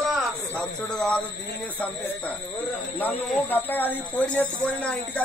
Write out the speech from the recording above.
సచ్చుడు కాదు, దీన్ని చంపేస్తా. నన్ను గట్ల కాదు, ఈ పోరిని ఎత్తుకొని నా ఇంటికి.